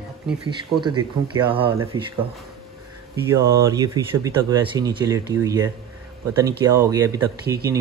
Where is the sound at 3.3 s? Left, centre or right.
Centre.